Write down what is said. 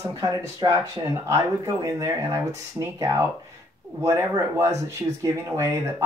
Some kind of distraction, I would go in there and I would sneak out whatever it was that she was giving away that